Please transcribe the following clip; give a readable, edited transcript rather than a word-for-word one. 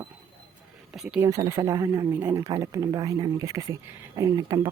Tapos ito yung salasalahan namin. Ayun, ang kalat po ng bahay namin guys kasi ayun, nagtambak.